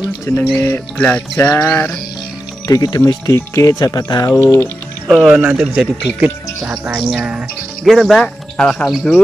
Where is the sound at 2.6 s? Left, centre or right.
Left.